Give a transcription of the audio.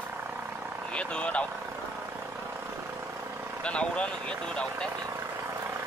Nghĩa tưa đầu. Cái nâu đó nó nghĩa tưa đầu tét vậy.